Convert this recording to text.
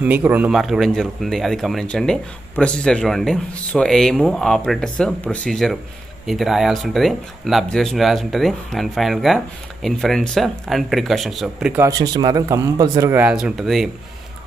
మీకు 2 మార్కులు ఇవ్వడం జరుగుతుంది, అది గమనించండి. ప్రొసీజర్ చూడండి. So aim, operators, procedure ఇది రాయాల్సి ఉంటుంది, అండ్ అబ్జర్వేషన్ రాయాల్సి ఉంటుంది, అండ్ ఫైనల్గా inference and precautions. Precautions మాత్రం కంపల్సరీగా రాయాల్సి ఉంటుంది.